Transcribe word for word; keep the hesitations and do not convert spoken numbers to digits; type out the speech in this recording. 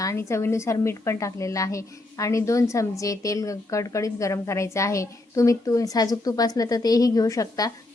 आणि चवीनुसार मीठ पण टाकलेलं आहे आणि दोन चमचे तेल कडकडीत गरम करायचं आहे. तुम्ही तू साजूक तूप असलं तर तेही घेऊ शकता.